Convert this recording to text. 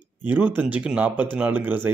25க்கு 44ங்கிற size.